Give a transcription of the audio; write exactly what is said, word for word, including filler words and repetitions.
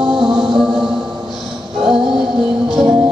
But you can't.